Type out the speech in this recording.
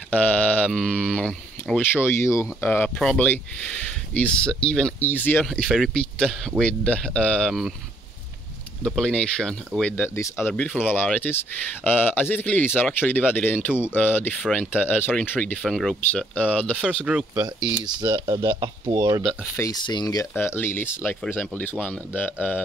I will show you, probably is even easier if I repeat with the pollination with these other beautiful varieties. Asiatic lilies are actually divided in two in three different groups. The first group is the upward facing lilies, like for example this one, the